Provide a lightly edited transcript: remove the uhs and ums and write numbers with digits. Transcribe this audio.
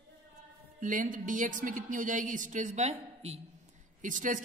Length dx में कितनी हो जाएगी? Stress by E. Stress.